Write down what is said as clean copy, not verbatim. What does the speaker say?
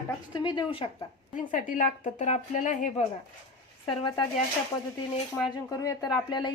Tux तुम्ही देऊ शकता. मार्जिनसाठी लागतं तर आपल्याला हे बघा, सर्वात आधी अशा पद्धतीने एक मार्जिन करूया. तर आपल्याला.